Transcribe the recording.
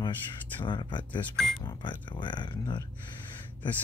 Much to learn about this Pokemon, by the way. I've noticed.